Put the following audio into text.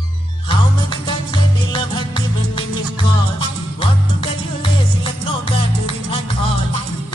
How many times Lady Love had given me missed calls? What to tell you, lazy left no battery at all.